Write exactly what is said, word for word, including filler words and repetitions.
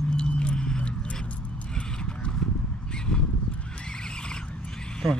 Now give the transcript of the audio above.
Come on.